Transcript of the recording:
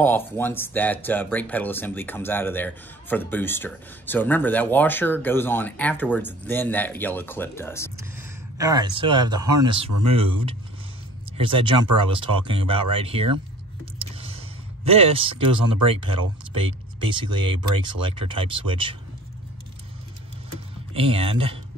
Off once that brake pedal assembly comes out of there for the booster. So remember, that washer goes on afterwards, then that yellow clip does. All right, so I have the harness removed. Here's that jumper I was talking about right here. This goes on the brake pedal. It's basically a brake selector type switch. And